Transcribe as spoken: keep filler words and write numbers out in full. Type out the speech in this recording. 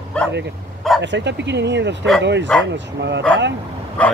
Essa aí tá pequenininha, deve ter dois anos, mas ela dá.